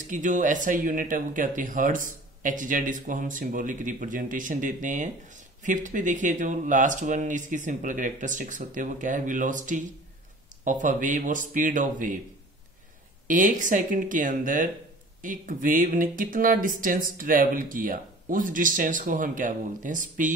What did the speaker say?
इसकी जो SI unit है वो क्या होती है, हर्ट्ज, HZ, इसको हम सिंबॉलिक रिप्रेजेंटेशन देते हैं। फिफ्थ पे देखिए जो लास्ट वन इसकी सिंपल कैरेक्टरिस्टिक्स होते हैं वो क्या है, velocity of a wave और speed of wave. एक सेकंड के अंदर एक वेव ने कितना डिस्टेंस ट्रेवल किया, उस डिस्टेंस को हम क्या बोलते हैं, स्पीड।